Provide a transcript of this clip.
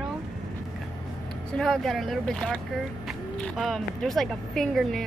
So now it got a little bit darker. There's like a fingernail.